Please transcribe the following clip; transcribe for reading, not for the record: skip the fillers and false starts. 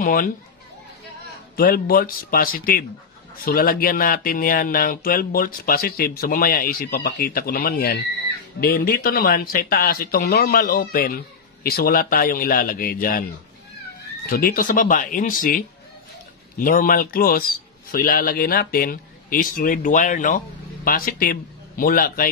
Common, 12 volts positive. So lalagyan natin yan ng 12 volts positive. So mamaya is ipapakita ko naman yan. Then dito naman sa itaas, itong normal open is wala tayong ilalagay dyan. So dito sa baba, NC, normal close. So ilalagay natin is red wire, no? Positive mula kay